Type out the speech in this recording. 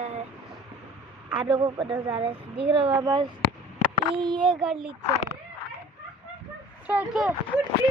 है। आप लोगों को नज़ारा दिख रहा होगा मस्त। ये घर नीचे है। क्या क्या?